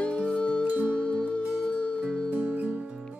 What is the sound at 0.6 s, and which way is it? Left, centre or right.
Music, right.